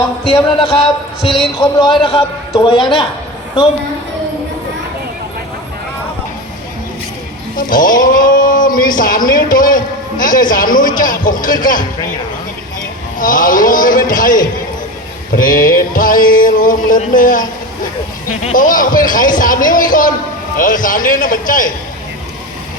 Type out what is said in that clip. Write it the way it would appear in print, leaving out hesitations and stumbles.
เตรียมแล้วนะครับซีรินคมร้อยนะครับ ตัวอย่างเนี้ยนุ่ม โอ้ มีสามนิ้วด้วยไม่ใช่สามนิ้วจ้ะผมขึ้นกัน รวมกันเป็นไทย ประเทศไทยรวมเลือดเนื้อ บอกว่าเป็นไขสามนิ้วไว้ก่อน เออสามนิ้วนะมันใจ